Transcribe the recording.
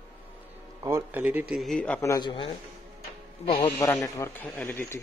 और LED TV अपना जो है बहुत बड़ा नेटवर्क है LED TV।